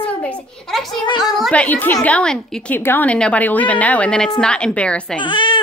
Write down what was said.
So embarrassing. And actually, but you keep going. You keep going, and nobody will even know, and then it's not embarrassing.